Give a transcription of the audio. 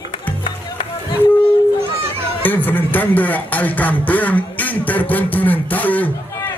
Enfrentando al campeón intercontinental.